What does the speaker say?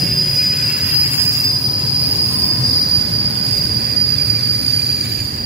(no speech)